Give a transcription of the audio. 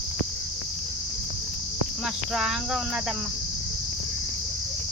మా స్ట్రాంగ్గా ఉన్నదమ్మా.